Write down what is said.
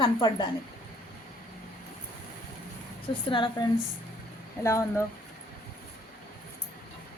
కనపడడానికి. చూస్తున్నారా ఫ్రెండ్స్ ఎలా ఉందో?